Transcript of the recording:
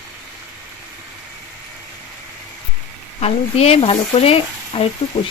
আলু দিয়ে ভালো করে আর একটু কষিয়ে।